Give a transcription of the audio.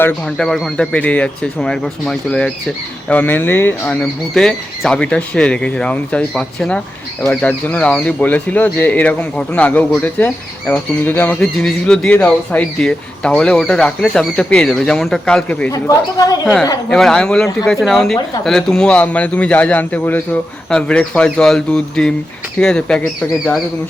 আর ঘন্টা পর ঘন্টা পেরিয়ে যাচ্ছে, সময়ের পর সময় চলে যাচ্ছে। এবার মেনলি মানে ভূতে চাবিটা সেরে রেখেছে, রাউন্দি চাবি পাচ্ছে না। এবার যার জন্য রাউন্দি বলেছিল যে এরকম ঘটনা আগেও ঘটেছে, এবার তুমি যদি আমাকে জিনিসগুলো দিয়ে দাও সাইড দিয়ে, তাহলে ওটা রাখলে চাবিটা পেয়ে যাবে, যেমনটা কালকে পেয়েছিল। হ্যাঁ, এবার আমি বললাম ঠিক আছে রাউন্দি, তাহলে তুমি মানে তুমি যা যা আনতে বলেছো, ব্রেকফাস্ট, জল, দুধ, ডিম, ঠিক আছে, প্যাকেট প্যাকেট যা আছে তুমি।